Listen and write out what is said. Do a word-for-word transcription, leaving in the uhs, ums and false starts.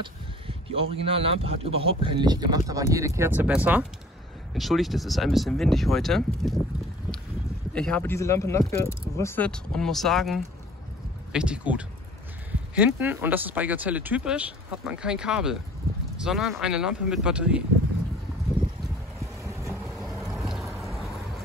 Die Originallampe hat überhaupt kein Licht gemacht, da war jede Kerze besser. Entschuldigt, es ist ein bisschen windig heute. Ich habe diese Lampe nachgerüstet und muss sagen, richtig gut. Hinten, und das ist bei Gazelle typisch, hat man kein Kabel, sondern eine Lampe mit Batterie.